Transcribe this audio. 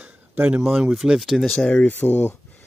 Bearing in mind we've lived in this area for